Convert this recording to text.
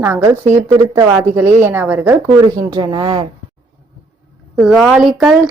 நாங்கள் சீர்திருத்தவாதிகளே என அவர்கள் கூறுகின்றனர். ஸாலிகல்.